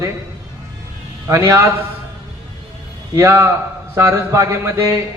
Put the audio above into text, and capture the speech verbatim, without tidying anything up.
आणि आज या सारसबागेमध्ये.